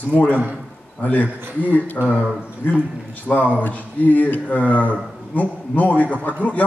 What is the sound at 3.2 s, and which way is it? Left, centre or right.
A man's voice, left.